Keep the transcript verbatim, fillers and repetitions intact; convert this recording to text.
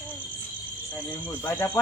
અને મુરભા.